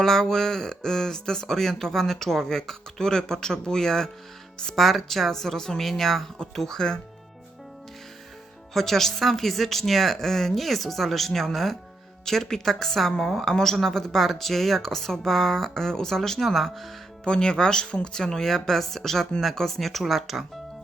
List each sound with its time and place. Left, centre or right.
0.0 s speech: centre
4.8 s speech: centre
8.7 s a woman's voice: centre
17.2 s a woman's voice: left; by 20.4 s centre